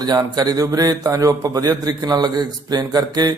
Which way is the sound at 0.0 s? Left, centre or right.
Right.